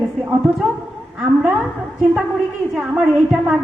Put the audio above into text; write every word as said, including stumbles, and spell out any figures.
গেছি। অথচ আমরা চিন্তা করি কি যে আমার এইটা লাগবে।